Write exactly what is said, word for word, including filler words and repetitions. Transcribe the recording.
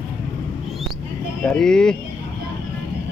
प्यारी।